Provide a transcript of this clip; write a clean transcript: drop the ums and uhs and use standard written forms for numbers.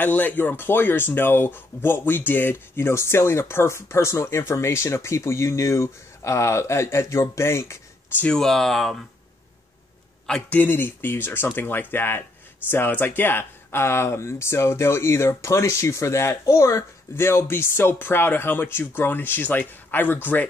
Let your employers know what we did, you know, selling the personal information of people you knew at your bank to identity thieves or something like that. So it's like, yeah. So they'll either punish you for that, or they'll be so proud of how much you've grown. And she's like, I regret